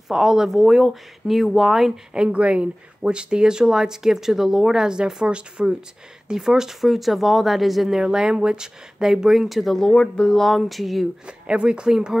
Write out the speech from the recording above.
olive oil, new wine, and grain, which the Israelites give to the Lord as their first fruits. The first fruits of all that is in their land which they bring to the Lord belong to you. Every clean person.